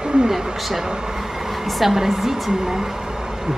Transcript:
Умная, как Шерлок. И сообразительная.